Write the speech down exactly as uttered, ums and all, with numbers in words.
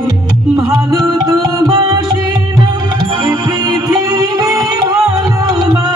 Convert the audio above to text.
ভালো তো বাসে না এ পৃথিবী ভালোবাসে।